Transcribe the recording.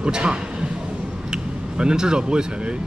不差，反正至少不会踩雷。